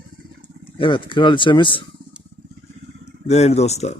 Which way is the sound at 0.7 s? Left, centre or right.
Centre.